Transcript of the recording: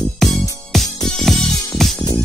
(no speech)